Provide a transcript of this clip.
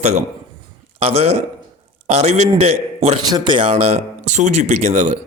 പുസ്തകം അത് അറിവിന്റെ വൃക്ഷത്തെയാണ് സൂചിപ്പിക്കുന്നത്.